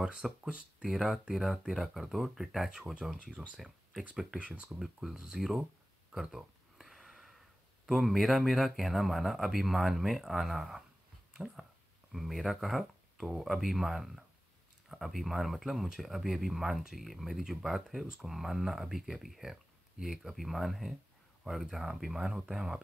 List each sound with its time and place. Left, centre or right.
0.0 s speech: centre
0.8 s speech: centre
3.3 s speech: right
4.7 s speech: centre
6.1 s a sound: centre
7.8 s speech: centre